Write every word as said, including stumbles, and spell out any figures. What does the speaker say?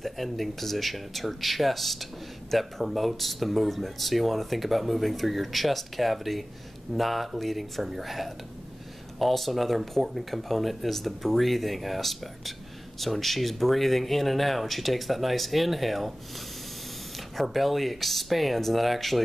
The ending position. It's her chest that promotes the movement. So you want to think about moving through your chest cavity, not leading from your head. Also, another important component is the breathing aspect. So when she's breathing in and out, she takes that nice inhale, her belly expands, and that actually